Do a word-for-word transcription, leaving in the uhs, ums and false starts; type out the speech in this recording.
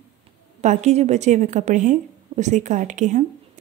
बाकी जो बचे हुए कपड़े हैं उसे काट के हम।